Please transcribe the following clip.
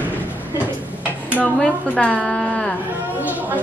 너무 예쁘다.